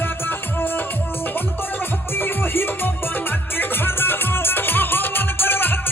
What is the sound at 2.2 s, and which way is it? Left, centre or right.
Music, left.